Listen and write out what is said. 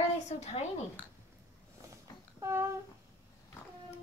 Are they so tiny?